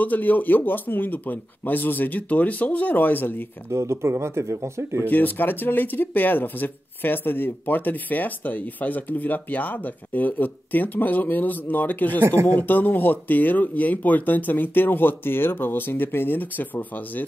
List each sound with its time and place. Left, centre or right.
0.0 s speech: left
3.7 s speech: right
5.1 s speech: left